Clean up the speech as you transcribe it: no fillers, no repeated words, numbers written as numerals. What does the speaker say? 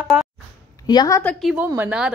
यहाँ तक कि वो मना।